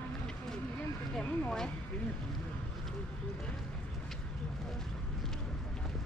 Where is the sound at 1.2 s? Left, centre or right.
Centre.